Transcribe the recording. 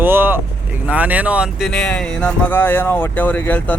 ಈಗ ನಾನೇನೋ ಅಂತೀನಿ, ನನ್ನ ಮಗ ಏನೋ ಹೊಟ್ಟೆವ್ರಿಗೆ ಹೇಳ್ತಾನೆ.